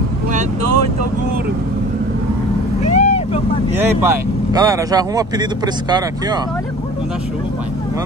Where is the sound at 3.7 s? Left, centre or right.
Centre.